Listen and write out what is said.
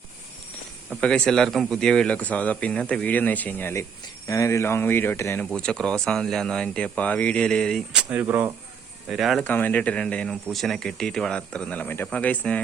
അപ്പോൾ ഗൈസ്, എല്ലാവർക്കും പുതിയ വീട്ടിലേക്ക് സ്വാഗതം. അപ്പോൾ ഇന്നത്തെ വീഡിയോ എന്ന് വെച്ച് കഴിഞ്ഞാൽ ഞാനൊരു ലോങ് വീഡിയോ ഇട്ടിട്ടായിരുന്നു, പൂച്ച ക്രോസ് ആവുന്നില്ല എന്ന് പറഞ്ഞിട്ട്. അപ്പോൾ ആ വീഡിയോയിൽ ഒരു ബ്രോ ഒരാൾ കമൻറ്റ് ഇട്ടിട്ടുണ്ടായിരുന്നു പൂച്ചനെ കെട്ടിയിട്ട് വളർത്തുന്നില്ല മറ്റേ. അപ്പോൾ ഗൈസ്, ഞാൻ